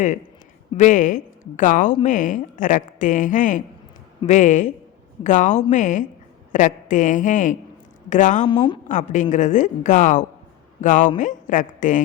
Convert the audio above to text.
वे गाँव में रखते हैं. वे गाँव में रखते हैं. கிராமம் அப்படிங்கிறது காவ். காவ் மே ரக்தே.